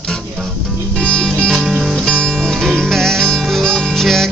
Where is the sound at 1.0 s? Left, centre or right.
Left.